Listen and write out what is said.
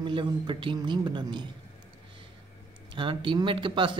11 पर टीम नहीं बनानी है। हाँ, टीममेट के पास।